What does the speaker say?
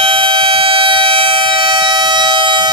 (no speech)